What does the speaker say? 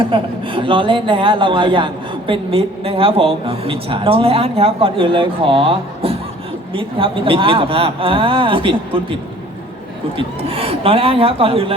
ล้อเล่นนะฮะเรามาอย่างเป็นมิตรนะครับผม ครับมิจฉา น้องไลอ้อนครับก่อนอื่นเลยขอ มิตรครับมิตรภาพ มิตรภาพ พูดผิดพูดผิดพูดผิด น้องไลอ้อนครับก่อนอื่นเลย